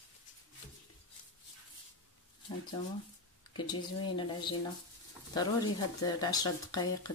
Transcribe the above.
هانتوما كتجي زوينة العجينة. ضروري هاد 10 دقائق.